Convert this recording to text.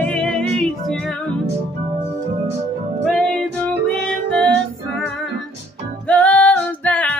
Him. Praise Him when the sun goes down.